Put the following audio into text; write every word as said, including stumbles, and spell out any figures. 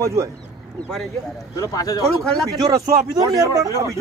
બાજુ આય. ઉભા રહેજો. પેલો પાછળ. થોડું ખલ્લા. બીજો રસ્સો આપી દો ને યાર, પણ.